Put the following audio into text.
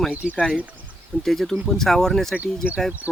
माहिती काय आहे, पण त्याच्यातून पण सावरण्यासाठी जे काय.